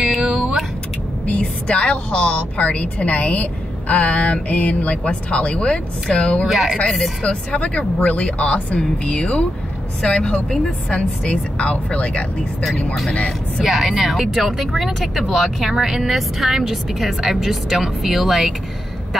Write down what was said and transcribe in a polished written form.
The StyleHaul party tonight in like West Hollywood. So we're really excited. It's supposed to have like a really awesome view. So I'm hoping the sun stays out for like at least 30 more minutes. Yeah, I know. I don't think we're gonna take the vlog camera in this time just because I just don't feel like